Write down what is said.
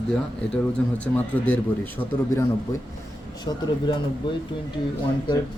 দেওয়া। এটার ওজন হচ্ছে মাত্র 1.5 ভরি, 1792, 1792, 21 ক্যারেট।